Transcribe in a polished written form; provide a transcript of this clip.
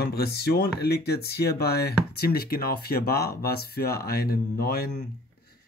Kompression liegt jetzt hier bei ziemlich genau 4 Bar, was für einen neuen